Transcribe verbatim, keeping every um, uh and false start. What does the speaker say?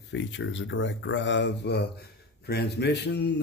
Features a direct drive uh, transmission.